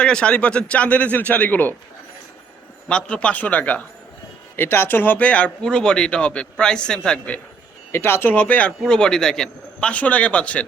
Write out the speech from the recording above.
টাকায় শাড়ি পাচ্ছেন চান্দেরি সিল্ক শাড়িগুলো মাত্র 500 টাকা। এটা আঁচল হবে আর পুরো বডি এটা হবে, প্রাইস সেম থাকবে। এটা আঁচল হবে আর পুরো বডি দেখেন 500 টাকায় পাচ্ছেন।